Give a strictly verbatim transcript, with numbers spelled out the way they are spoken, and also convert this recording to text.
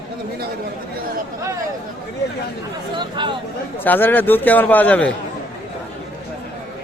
চাচার, এটা দুধ কেমন পাওয়া যাবে?